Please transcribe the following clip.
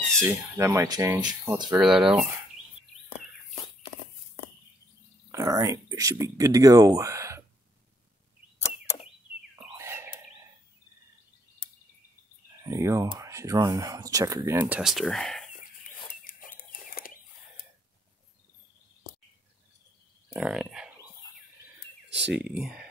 Let's see, that might change. Let's figure that out. All right, we should be good to go. There you go. She's running. Let's check her again, test her. All right. Let's see.